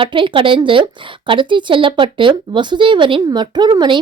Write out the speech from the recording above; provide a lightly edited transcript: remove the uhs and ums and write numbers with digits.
ஆற்றை கடந்து கடத்தி செல்லப்பட்டு வசுதேவரின் மற்றொரு மனைவி.